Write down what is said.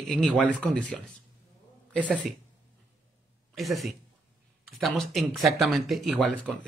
En iguales condiciones. Es así. Es así. Estamos en exactamente iguales condiciones.